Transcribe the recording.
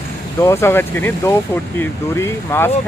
200 गज की नहीं, 2 फुट की दूरी, मास्क।